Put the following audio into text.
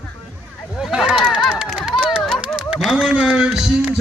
망월마을.